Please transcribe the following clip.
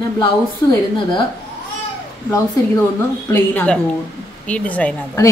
Blouse വരുന്നത്, blouse എനിക്ക് തോന്നുന്നു പ്ലെയിൻ ആണെന്ന് തോന്നുന്നു. ഈ ഡിസൈൻ. അതെ.